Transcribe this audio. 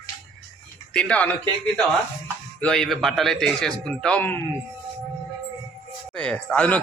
తింటావా నువ్వు? కేక్ తింటావా? ఇగో ఇవి బట్టలు అయితే వేసేసుకుంటాం. అది నువ్వు.